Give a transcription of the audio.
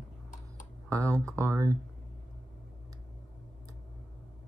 Wild card.